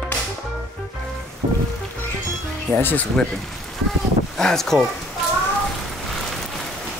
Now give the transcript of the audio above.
Yeah, it's just whipping. Ah, it's cold.